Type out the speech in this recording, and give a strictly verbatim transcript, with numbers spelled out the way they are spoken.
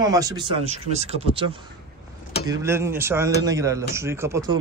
Amaçlı bir saniye şu kümesi kapatacağım. Birbirlerinin yaşahanlarına girerler. Şurayı kapatalım.